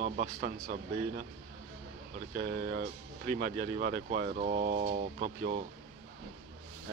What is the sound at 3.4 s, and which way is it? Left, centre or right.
Speech, right.